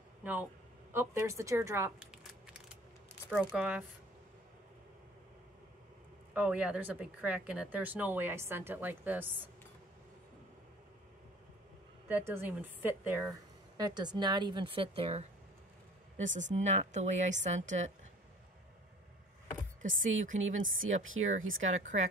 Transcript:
No. Oh, there's the teardrop. It's broke off. Oh yeah, there's a big crack in it. There's no way I sent it like this. That doesn't even fit there. That does not even fit there. This is not the way I sent it. Because see, you can even see up here, he's got a crack.